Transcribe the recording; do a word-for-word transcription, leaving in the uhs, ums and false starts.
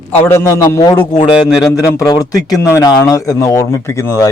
അവിടുന്ന് നമ്മോട് കൂടെ നിരന്തരം പ്രവർത്തിക്കുന്നവനാണ് എന്ന് ഓർമ്മിപ്പിക്കുന്നതായി.